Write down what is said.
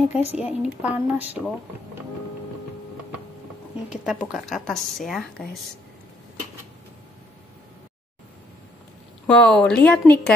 Guys ya, ini panas loh. Ini kita buka ke atas ya guys. Wow, lihat nih.